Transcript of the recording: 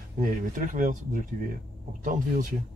Wanneer je weer terug wilt, drukt hij weer op het tandwieltje.